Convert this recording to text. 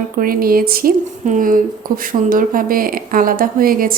করে নিয়েছি, খুব সুন্দরভাবে আলাদা হয়ে গেছে।